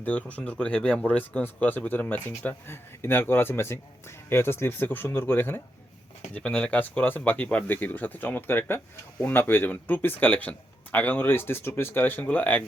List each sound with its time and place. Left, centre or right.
0.0 s speech: centre
6.3 s speech: centre